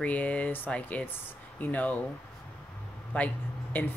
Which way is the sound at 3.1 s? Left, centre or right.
Left.